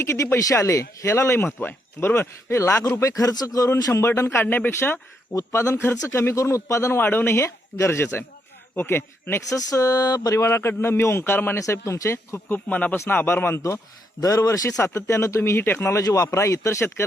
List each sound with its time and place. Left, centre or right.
0.0 s speech: left
3.0 s a sound: left
4.0 s a man's voice: left
4.7 s speech: left
7.0 s a man's voice: left
9.5 s a sound: left
10.4 s speech: left
11.6 s speech: left
12.5 s a man's voice: left
14.2 s speech: left
14.8 s speech: left
16.0 s a sound: left
16.3 s speech: left